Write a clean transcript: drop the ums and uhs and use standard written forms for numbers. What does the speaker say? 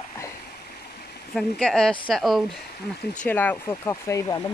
If I can get her settled and I can chill out for a coffee, but at the